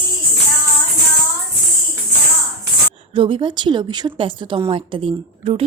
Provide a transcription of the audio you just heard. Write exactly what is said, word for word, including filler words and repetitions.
রবিবার ছিল ভীষণ ব্যস্ততম একটা দিন। রুটিন।